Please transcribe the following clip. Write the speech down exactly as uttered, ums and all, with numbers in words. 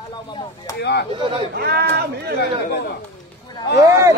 အေး။